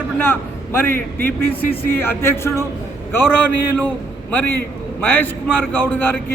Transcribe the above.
మరి టీపీసీసీ అధ్యక్షుడు గౌరవనీయులు మరి మహేష్ కుమార్ గౌడ్ గారికి.